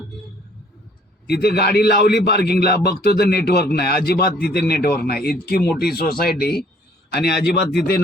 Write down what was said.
तिथे गाडी लावली पार्किंगला, बघतो तर नेटवर्क नाही, अजिबात तिथे नेटवर्क नाही. इतकी मोठी सोसायटी आणि अजिबात तिथे.